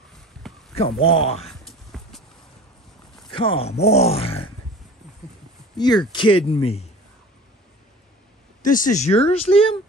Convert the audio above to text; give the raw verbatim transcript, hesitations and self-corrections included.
Come on. Come on. You're kidding me. This is yours, Liam?